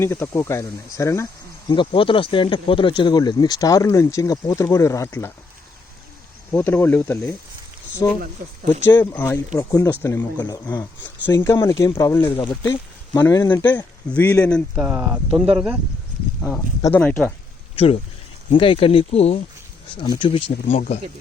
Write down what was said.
ఇంకా తక్కువ కాయలు ఉన్నాయి, సరేనా? ఇంకా పూతలు వస్తాయంటే పూతలు వచ్చేది కూడా లేదు మీకు. స్టార్ల నుంచి ఇంకా పూతలు కూడా రావట్లా, పూతలు కూడా లేవు తల్లి. సో వచ్చే ఇప్పుడు కొన్ని వస్తున్నాయి మొక్కలు. సో ఇంకా మనకేం ప్రాబ్లం లేదు కాబట్టి మనం ఏంటంటే వీలైనంత తొందరగా పెద్దనా ఇట్రా చూడు, ఇంకా ఇక్కడ నీకు ఆమె చూపించింది ఇప్పుడు మొగ్గ.